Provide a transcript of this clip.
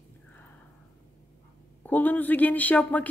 Kolunuzu geniş yapmak